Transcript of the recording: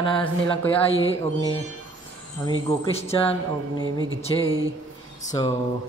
Na nilang Kuya Ayi og ni Amigo Christian og ni Mig J. So.